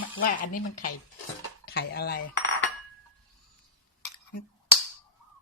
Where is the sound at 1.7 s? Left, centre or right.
Left.